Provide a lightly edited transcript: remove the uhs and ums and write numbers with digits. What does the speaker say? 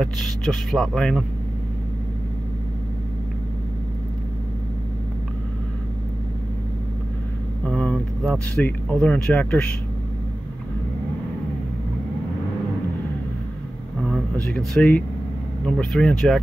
It's just flatlining. And that's the other injectors. And as you can see, number 3 injector.